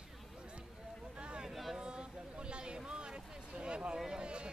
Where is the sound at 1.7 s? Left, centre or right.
Right.